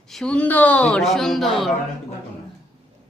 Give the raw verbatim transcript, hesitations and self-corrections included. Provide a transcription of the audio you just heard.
সুন্দর সুন্দর। দেখো না।